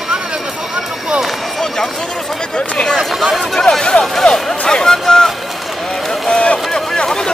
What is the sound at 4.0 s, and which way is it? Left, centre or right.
Speech, centre.